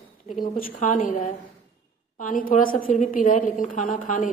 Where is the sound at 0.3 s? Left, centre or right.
Left.